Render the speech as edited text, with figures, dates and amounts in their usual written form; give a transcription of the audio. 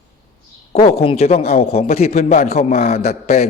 ก็คงจะต้องเอาของประเทศเพื่อนบ้านเข้ามาดัดแปลง